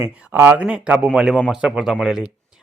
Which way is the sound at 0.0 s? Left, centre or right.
Right.